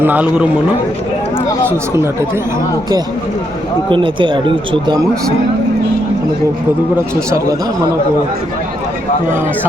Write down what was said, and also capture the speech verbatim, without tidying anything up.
నాలుగు రూములు చూసుకున్నట్టయితే. ఓకే, ఇంకొన్ని అయితే అడిగి చూద్దాము. మనకు పొదుగు కూడా చూసారు కదా మనకు. ఆ,.